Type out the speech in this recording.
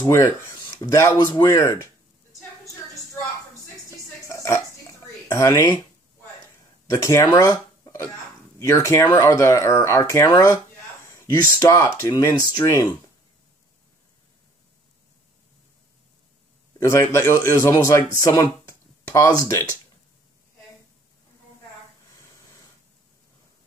Weird. That was weird. The temperature just dropped from 66 to 63. Honey? What? The camera? Yeah? Your camera or our camera? Yeah. You stopped in midstream. It was like it was almost like someone paused it. Okay, I'm going back.